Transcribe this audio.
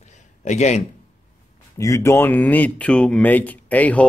Again, you don't need to make a hole.